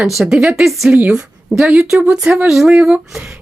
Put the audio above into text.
Менше 9 слів. Для Ютубу це важливо.